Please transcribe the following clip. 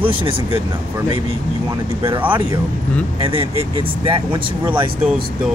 Resolution isn't good enough, or maybe you want to do better audio. And then it's that once you realize those